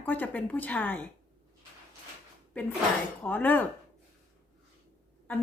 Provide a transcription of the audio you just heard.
ก็จะเป็นผู้ชาย เป็นฝ่ายขอเลิก